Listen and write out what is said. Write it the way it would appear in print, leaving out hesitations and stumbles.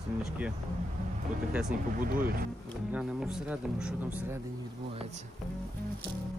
Стільнички потихесенько будують. Заглянемо всередину, що там всередині відбувається.